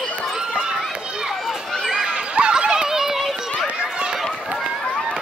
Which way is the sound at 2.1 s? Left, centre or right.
Right.